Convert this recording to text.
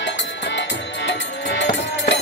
(no speech)